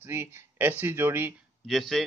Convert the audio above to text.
ऐसी जोड़ी जैसे।